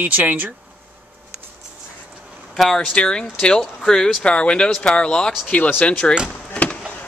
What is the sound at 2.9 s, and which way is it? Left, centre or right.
Speech, centre.